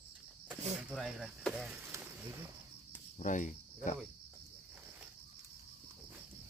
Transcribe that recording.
Rai.